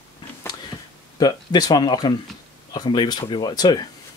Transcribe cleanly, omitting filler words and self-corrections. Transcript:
But this one I can believe is probably right too.